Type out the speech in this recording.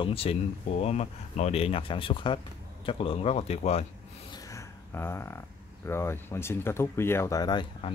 Chuẩn xịn của nội địa Nhật sản xuất hết, chất lượng rất là tuyệt vời. Rồi mình xin kết thúc video tại đây. Anh.